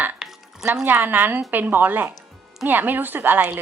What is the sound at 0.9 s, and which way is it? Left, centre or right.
Speech, right.